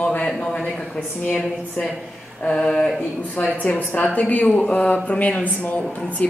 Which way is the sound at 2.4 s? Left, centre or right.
Centre.